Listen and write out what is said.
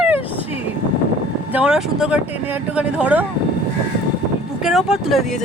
এসছি। যেমন সুন্দর করে টেনে একটুখানি ধরো, বুকের ওপর তুলে দিয়েছে।